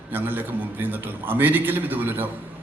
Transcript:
ഞങ്ങളുടെയൊക്കെ മുമ്പിൽ നിന്നിട്ടുള്ള അമേരിക്കയിലും ഇതുപോലൊരു.